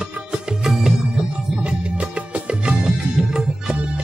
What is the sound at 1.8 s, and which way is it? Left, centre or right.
Music, right.